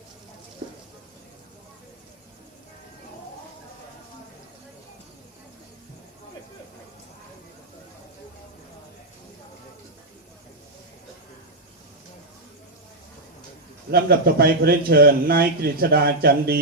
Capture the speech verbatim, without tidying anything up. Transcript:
ลำดับต่อไปขอเรียนเชิญนายกฤษดาจันดี